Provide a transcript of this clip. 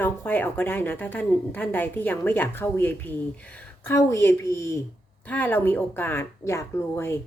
น้องไขว้เอาก็ได้นะ ถ้าท่านใดที่ยังไม่อยากเข้า VIP เข้า VIP ถ้าเรามีโอกาสอยากรวย